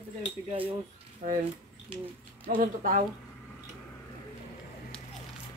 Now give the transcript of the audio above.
Pigayos. Ay. Mau tao.